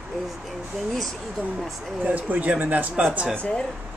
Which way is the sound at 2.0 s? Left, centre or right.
Right.